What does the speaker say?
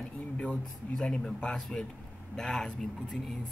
inbuilt username and password that has been put in.